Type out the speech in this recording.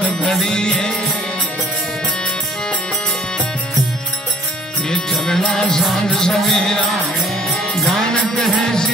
घड़ी है। ये चलना सांझ सवेरा, जानक है।